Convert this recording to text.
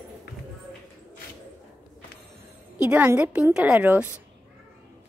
இது வந்து pink colour rose.